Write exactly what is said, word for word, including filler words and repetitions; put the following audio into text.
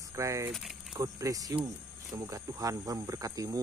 Subscribe. God bless you. Semoga Tuhan memberkatimu.